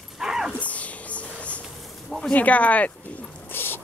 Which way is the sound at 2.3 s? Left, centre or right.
Left.